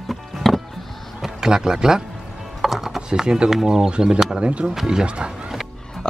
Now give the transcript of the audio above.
Clac, clac, clac. Se siente como se mete para adentro y ya está.